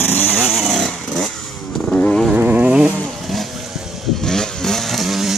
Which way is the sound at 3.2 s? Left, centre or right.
Centre.